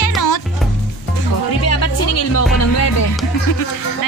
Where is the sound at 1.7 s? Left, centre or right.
Left.